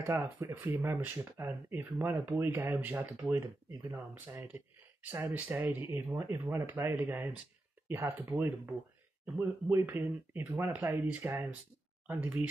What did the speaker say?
That a free membership, and if you want to buy games, you have to buy them, if you know what I'm saying. Same as Stadia, if you want to play the games, you have to buy them. But in my opinion, if you want to play these games on the